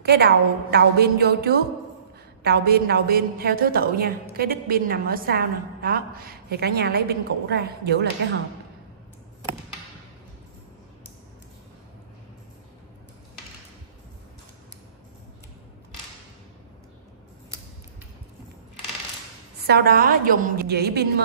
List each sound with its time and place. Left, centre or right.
0.0 s a woman's voice: right
19.6 s a woman's voice: right